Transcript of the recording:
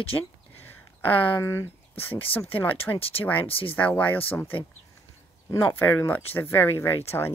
Pigeon. I think something like 22 ounces they'll weigh or something. Not very much. They're very, very tiny.